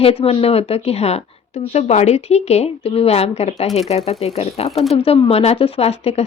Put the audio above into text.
हेच म्हणणं होतं की हां, तुमचं बॉडी ठीक आहे, तुम्ही व्यायाम करता, हे करता, ते करता, पण तुमचं मनाचं स्वास्थ्य कसं.